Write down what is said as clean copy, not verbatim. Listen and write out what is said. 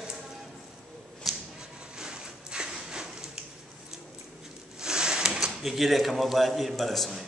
بگیره که ما باید این برسونیم.